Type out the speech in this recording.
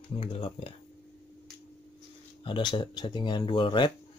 Ini gelap ya. Ada settingan dual red.